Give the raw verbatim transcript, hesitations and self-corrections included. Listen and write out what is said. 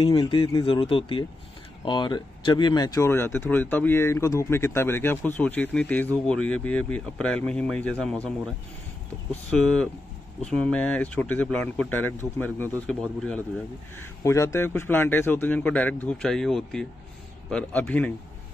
ही मिलती है, इतनी ज़रूरत होती है। और जब ये मैच्योर हो जाते हैं थोड़े, तब ये इनको धूप में कितना भी लगे। आप खुद सोचिए, इतनी तेज़ धूप हो रही है अभी, अभी अप्रैल में ही मई जैसा मौसम हो रहा है, तो उस उसमें मैं इस छोटे से प्लांट को डायरेक्ट धूप में रख दूँ तो उसकी बहुत बुरी हालत हो जाएगी। हो जाते हैं कुछ प्लांट ऐसे होते हैं जिनको डायरेक्ट धूप चाहिए होती है, पर अभी नहीं।